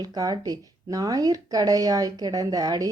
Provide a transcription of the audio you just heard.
காட்டி ஞாயிற்கடையாய் கிடந்த.